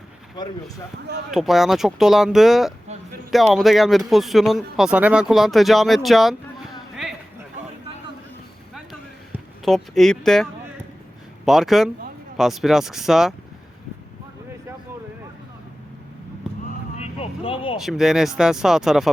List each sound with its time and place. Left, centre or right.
1.3 s speech: centre
8.7 s a sound: centre
11.4 s speech: centre
17.0 s vehicle: left
17.7 s speech: centre